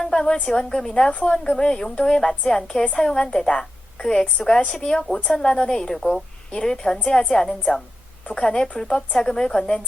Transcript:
쌍방울 지원금이나 후원금을 용도에 맞지 않게 사용한 데다 그 액수가 12억 5천만 원에 이르고 이를 변제하지 않은 점, 북한에 불법 자금을 건넨.